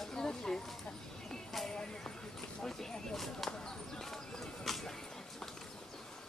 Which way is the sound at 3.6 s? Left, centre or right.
Centre.